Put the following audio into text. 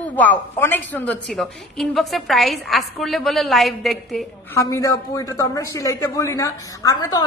Wow, অনেক সুন্দর ছিল। ইনবক্সে প্রাইস আস করলে বলে লাইভ দেখতে। হামিদা আপু, এটা তো আমরা সেলাইতে বলি না, আমরা তো।